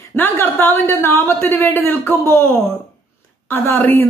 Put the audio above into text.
നാം കർത്താവിന്റെ നാമത്തിന് വേണ്ടി നിൽക്കുമ്പോൾ അതറിയുന്ന.